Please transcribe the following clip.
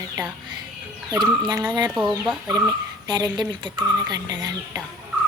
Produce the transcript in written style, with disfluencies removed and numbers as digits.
കേട്ടോ. ഞങ്ങളിങ്ങനെ പോകുമ്പോൾ ഒരു പെരന്റെ മുറ്റത്ത് ഇങ്ങനെ കണ്ടതാണ് കേട്ടോ.